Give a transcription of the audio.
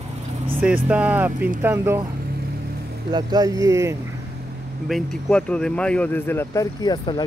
Se está pintando la calle 24 de Mayo desde la Tarqui hasta la